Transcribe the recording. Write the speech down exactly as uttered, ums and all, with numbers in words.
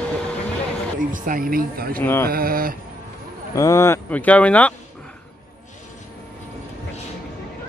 What he was saying either. No. Uh, Alright, we're going up.